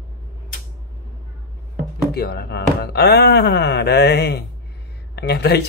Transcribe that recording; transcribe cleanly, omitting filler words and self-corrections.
Kiểu là đây, anh em thấy.